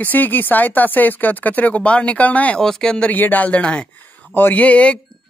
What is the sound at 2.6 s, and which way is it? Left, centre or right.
Speech, centre.